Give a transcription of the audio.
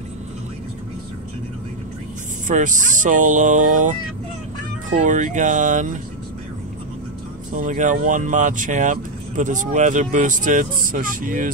First solo Porygon. It's only got one Machamp, but it's weather boosted, so she